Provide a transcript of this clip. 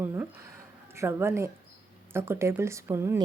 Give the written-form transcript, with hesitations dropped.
రవ్వని 1 table spoon.